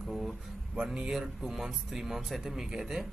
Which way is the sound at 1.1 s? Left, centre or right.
Centre.